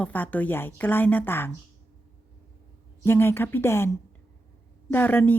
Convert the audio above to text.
ฟาตัวใหญ่ใกล้หน้าต่าง ยังไงครับพี่แดน ดารณี